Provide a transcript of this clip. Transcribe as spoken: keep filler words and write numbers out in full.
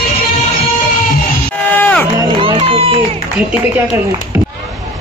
धरती पे क्या कर रहे हैं?